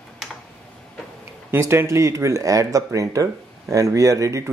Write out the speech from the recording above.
Instantly it will add the printer and we are ready to